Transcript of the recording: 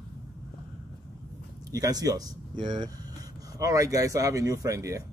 You can see us? Yeah. All right, guys, I have a new friend here.